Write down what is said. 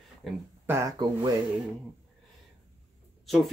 And back away. So if